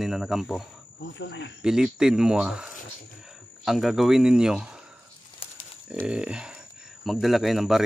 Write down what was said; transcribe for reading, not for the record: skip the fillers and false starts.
Na kampo. Pilitin mo ah. Ang gagawin ninyo, eh, magdala kayo ng baril.